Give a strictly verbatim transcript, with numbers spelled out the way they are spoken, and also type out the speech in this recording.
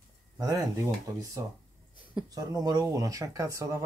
Ma te rendi conto chi so? Sono il numero uno, non c'è un cazzo da fare.